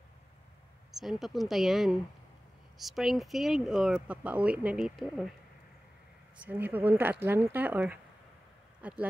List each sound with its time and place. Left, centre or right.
0.9 s speech: centre
6.3 s speech: centre